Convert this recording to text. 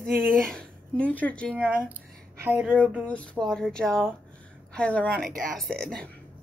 The Neutrogena Hydroboost Water Gel Hyaluronic Acid.